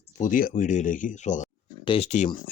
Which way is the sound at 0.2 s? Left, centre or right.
Left.